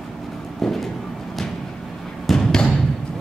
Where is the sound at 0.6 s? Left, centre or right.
Centre.